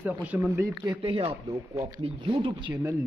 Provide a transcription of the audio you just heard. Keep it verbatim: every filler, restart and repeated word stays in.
से खुशामदीद कहते हैं आप लोग को अपने यूट्यूब चैनल।